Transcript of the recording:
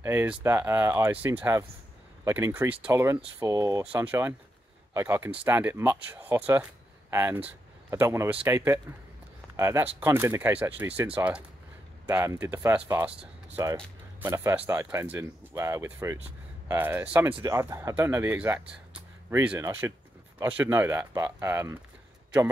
Is that I seem to have like an increased tolerance for sunshine. Like I can stand it much hotter and I don't want to escape it. That's kind of been the case actually since I did the first fast. So when I first started cleansing with fruits, something to do, I don't know the exact reason. I should know that, but John